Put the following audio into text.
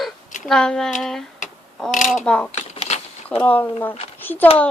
그다음에 막 그런 막 시절.